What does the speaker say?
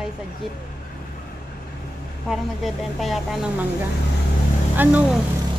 Sa jeep. Parang nagbebenta yata ng mangga. Ano?